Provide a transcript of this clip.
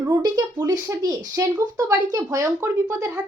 রুডিকে পুলিশে দিয়ে সেনগুপ্ত বাড়িকে ভয়ঙ্কর বিপদের হাত।